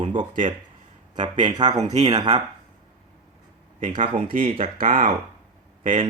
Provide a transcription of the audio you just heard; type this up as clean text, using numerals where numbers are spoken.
บวก7แต่เปลี่ยนค่าคงที่นะครับ เปลี่ยนค่าคงที่จาก 9 เป็น